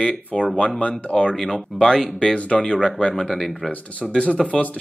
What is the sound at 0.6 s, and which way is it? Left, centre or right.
Speech, left.